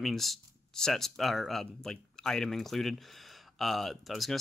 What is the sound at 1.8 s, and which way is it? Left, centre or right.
Speech, centre.